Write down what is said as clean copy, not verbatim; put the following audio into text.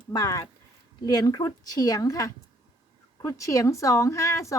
บาท เหรียญครุฑเฉียงค่ะ ครุฑเฉียง252